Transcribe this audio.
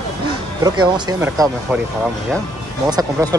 Creo que vamos a ir al mercado mejor, hija, vamos, ¿ya? Vamos a comprar solo.